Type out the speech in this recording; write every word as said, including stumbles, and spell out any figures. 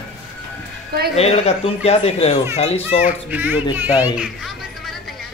ए लड़का, तुम क्या देख रहे हो? खाली शॉर्ट्स वीडियो देखता है।